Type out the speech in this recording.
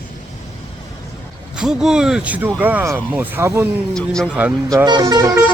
구글 지도가 뭐 4분이면 간다, 뭐.